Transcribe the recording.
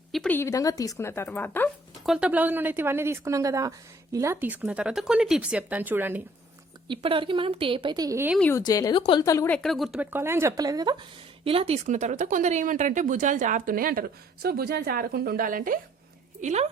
ఇప్పుడు ఈ విధంగా తీసుకున్న తర్వాత కొలత బ్లౌజ్ నుండి అయితే ఇవన్నీ తీసుకున్నాం కదా. ఇలా తీసుకున్న తర్వాత కొన్ని టిప్స్ చెప్తాను చూడండి. ఇప్పటివరకు మనం టేప్ అయితే ఏం యూజ్ చేయలేదు, కొలతలు కూడా ఎక్కడ గుర్తుపెట్టుకోవాలి అని చెప్పలేదు కదా. ఇలా తీసుకున్న తర్వాత కొందరు ఏమంటారంటే భుజాలు జారుతున్నాయి అంటారు. సో భుజాలు జారకుండా ఉండాలంటే ఇలా.